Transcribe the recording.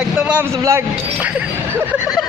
To Mom's Vlog.